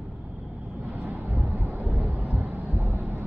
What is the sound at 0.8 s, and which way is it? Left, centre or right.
Vehicle, right.